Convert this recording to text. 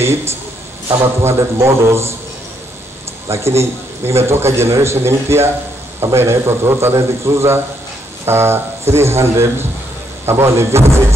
8 ama 200 models, lakini imetoka generation mpya ambayo inaitwa Toyota Land Cruiser 300 ambayo ni V6.